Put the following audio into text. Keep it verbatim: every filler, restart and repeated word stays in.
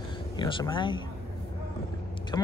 You want some hay? Come